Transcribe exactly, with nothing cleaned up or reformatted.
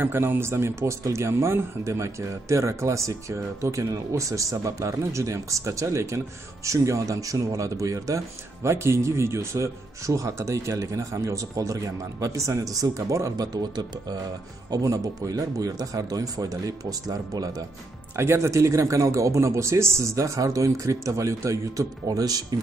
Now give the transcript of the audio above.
Kanalimizda men post qilganman. Demak, Terra Classic tokenini o'sish sabablarini juda ham qisqacha, lekin tushungan odam tushunib oladi bu yerda va keyingi videosi shu haqida ekanligini ham yozib qoldirganman. Va описаниеda ссылка bor, albatta o'tib obuna bo'lib qo'yinglar. Bu yerda har doim foydali postlar bo'ladi. Agarda Telegram kanalga obuna bo'lsangiz, sizda har doim kriptovalyuta yutib olish.